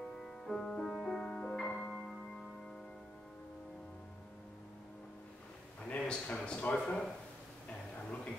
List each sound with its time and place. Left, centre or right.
0.2 s music: centre
5.9 s speech: centre